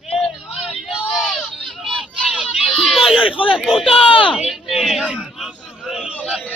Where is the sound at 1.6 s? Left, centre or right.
Centre.